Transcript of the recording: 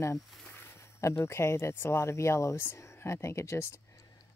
A bouquet that's a lot of yellows. I think it just